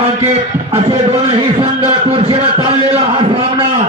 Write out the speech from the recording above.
अंकित असे दोनही संघ चुरशीनं चाललेला हा सामना.